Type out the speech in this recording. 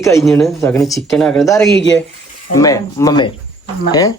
കഴിഞ്ഞാണ് ഇതാക്കണ ചിക്കൻ ആക്കണ. ഇതാരാ കേക്കിയേ? അമ്മേ, അമ്മമ്മേ. ഏ?